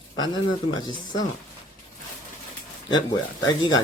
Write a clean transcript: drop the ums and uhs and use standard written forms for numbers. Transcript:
바나나도 맛있어. 야, 뭐야, 딸기가.